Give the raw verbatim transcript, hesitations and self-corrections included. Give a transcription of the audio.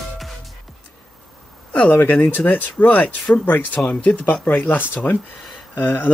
Hello again, Internet. Right, front brakes time. Did the back brake last time, uh, and